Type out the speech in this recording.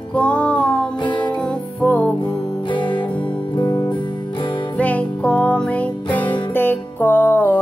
Como um fogo, vem como em Pentecostes.